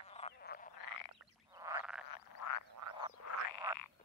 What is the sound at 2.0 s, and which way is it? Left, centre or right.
Frog, left.